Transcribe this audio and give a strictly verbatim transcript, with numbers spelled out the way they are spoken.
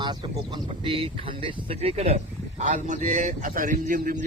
महाराष्ट्र, कोकणपट्टी, खानदेश सगळीकडं आज म्हणजे आता रिमझिम रिमझिम.